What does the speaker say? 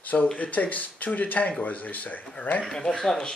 So it takes two to tango, as they say, all right? And that's not